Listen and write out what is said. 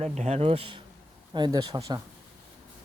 ঢেঁড়স, এই যে শশা।